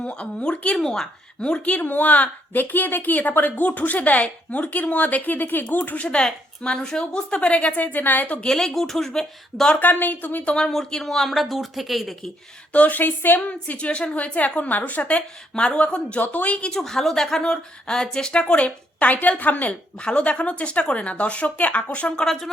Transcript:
মুরকির মোয়া, মুরকির মোয়া দেখিয়ে দেখিয়ে তারপরে গু ঠুসে দেয়, মুরকির মোয়া দেখিয়ে দেখিয়ে গু ঠুসে দেয়। মানুষেও বুঝতে পেরে গেছে যে না, এ তো গেলেই গু ঠুসবে, দরকার নেই তুমি তোমার মুরকির মোয়া আমরা দূর থেকেই দেখি। তো সেই সেম সিচুয়েশন হয়েছে এখন মারুর সাথে। মারু এখন যতই কিছু ভালো দেখানোর চেষ্টা করে, টাইটেল থাম্বনেল ভালো দেখানোর চেষ্টা করে না, দর্শককে আকর্ষণ করার জন্য।